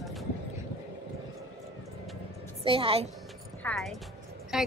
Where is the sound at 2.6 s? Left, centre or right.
Centre.